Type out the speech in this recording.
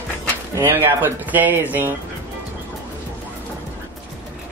And then we gotta put the potatoes in.